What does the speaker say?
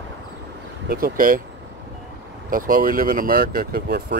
It's okay. That's why we live in America, because we're free.